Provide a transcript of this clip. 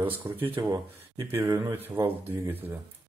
Раскрутить его и перевернуть вал двигателя.